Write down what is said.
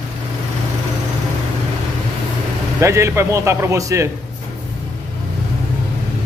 Pede ele para montar para você.